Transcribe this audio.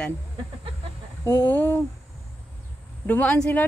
Oo. Dumaan sila.